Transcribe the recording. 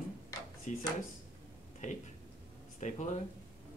Scissors, tape, stapler.